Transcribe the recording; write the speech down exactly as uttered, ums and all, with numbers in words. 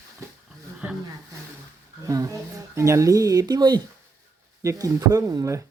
อืมอย่าลี่ติเว้ย อย่ากินเพิ่งเลย